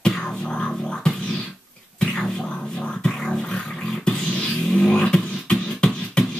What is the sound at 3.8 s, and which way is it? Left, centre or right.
Beatboxing, centre.